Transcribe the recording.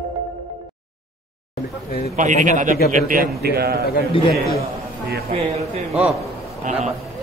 Pak, ini kan ada penggantian tiga Diganti. Iya, Pak. Oh, kenapa?